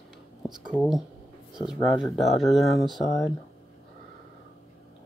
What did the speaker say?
That's cool. It says Roger Dodger there on the side.